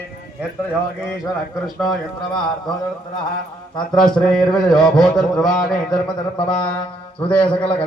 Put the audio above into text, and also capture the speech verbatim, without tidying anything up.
యత్ర యోగీశ్వర కృష్ణో యత్ర పార్థో తత్ర శ్రీర్విజయో భూతర్ధ్రువాణి ధర్మధర్మమా. హృదయ సకల.